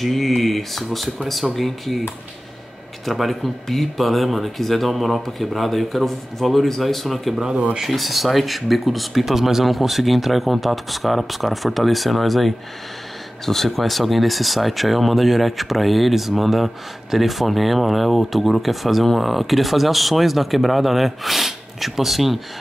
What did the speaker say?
Se você conhece alguém que trabalha com pipa, né, mano, e quiser dar uma moral pra quebrada, eu quero valorizar isso na quebrada. Eu achei esse site, Beco dos Pipas, mas eu não consegui entrar em contato com os caras, pros caras fortalecer nós aí. Se você conhece alguém desse site aí, ó, manda direct pra eles, manda telefonema, né? O Toguro quer fazer uma... Eu queria fazer ações na quebrada, né? Tipo assim,